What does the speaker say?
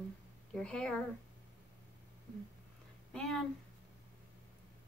Your hair. Man.